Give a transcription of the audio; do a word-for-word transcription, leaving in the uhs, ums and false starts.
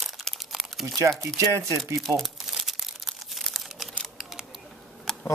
Who's Jackie Jensen, people?